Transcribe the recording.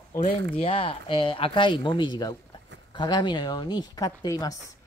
オレンジや、赤いもみじが鏡のように光っています。